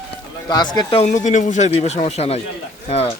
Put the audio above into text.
তো আজকেরটা অন্য দিনে বসাই দিবে, সমস্যা নাই। হ্যাঁ।